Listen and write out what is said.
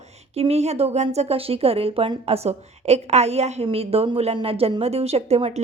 की मी ह्या दोघांचं कशी करेल, पण असो, एक आई आहे मी, दोन मुलांना जन्म देऊ शकते म्हटलं.